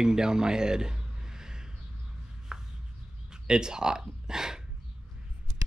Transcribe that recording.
Down my head. It's hot.